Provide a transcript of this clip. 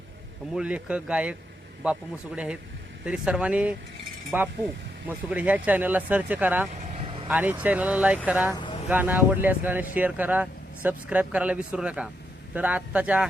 मूळ लेखक गायक बापू मसुगडे आहेत. तरी सर्वांनी बापू मसुगडे ह्या चॅनलला सर्च करा आणि चॅनलला लाईक करा. गाणं आवडल्यास गाणं शेअर करा, सबस्क्राईब करायला विसरू नका. तर आत्ताच्या.